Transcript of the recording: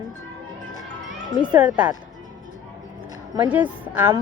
मिसळतात. म्हणजेच.